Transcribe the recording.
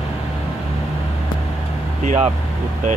Tira اتے۔